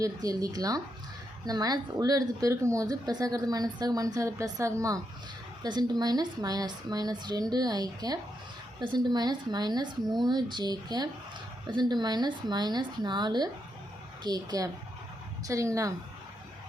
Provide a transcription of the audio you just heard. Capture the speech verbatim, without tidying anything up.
எடுத்து எழுதிக்கலாம். இந்த மைனஸ் உள்ளே எடுத்து பெருக்கும் போது ப்ளஸ் ஆகிறது மைனஸ் ஆகும், மைனஸ் ஆகிறது ப்ளஸ் ஆகுமா? Plus into minus minus minus ரெண்டு i cap plus into minus minus மூணு j cap plus into minus minus நாலு கே கேப். சரிங்களா?